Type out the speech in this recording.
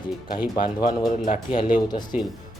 काही बांधवांवर लाठी हल्ले होत असतील.